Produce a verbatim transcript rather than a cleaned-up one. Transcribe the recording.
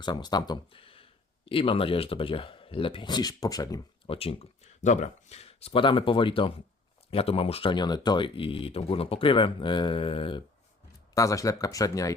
Samo z tamtą. I mam nadzieję, że to będzie lepiej niż w poprzednim odcinku. Dobra, składamy powoli to. Ja tu mam uszczelnione to i tą górną pokrywę. Yy, Ta zaślepka przednia i